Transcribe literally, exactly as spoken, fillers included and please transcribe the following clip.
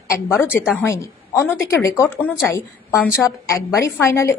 একবারও জেতা হয়নি। অন্যদিকে রেকর্ড অনুযায়ী পাঞ্জাব একবারই ফাইনালে।